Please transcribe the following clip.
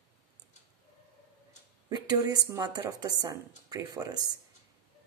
Victorious Mother of the Sun, pray for us.